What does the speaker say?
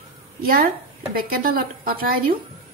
ইয়াৰ ব্ৰেকেটডাল আঁতৰাই দিওঁ।